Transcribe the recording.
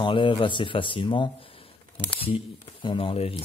S'enlève assez facilement. Donc si on enlève